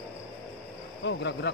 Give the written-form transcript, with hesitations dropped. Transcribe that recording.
Oh, gerak-gerak.